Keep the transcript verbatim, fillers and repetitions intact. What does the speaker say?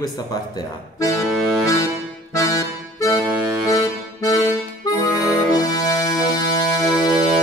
Questa parte A.